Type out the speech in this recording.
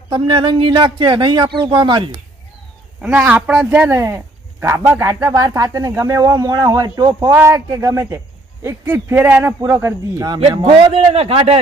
તમને રંગી નાખશે નહીં આપણું કામ આર્યું. અને આપણા છે ને ગાબા કાઢતા બહાર થાતે ને ગમે એવો મોણા હોય, ટોપ હોય કે ગમે તે, એક જ ફેરે એને પૂરો કરી દઈએ. એક ગોદડે ના ગાઢે.